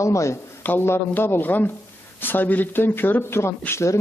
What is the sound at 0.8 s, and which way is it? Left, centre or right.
Speech, left.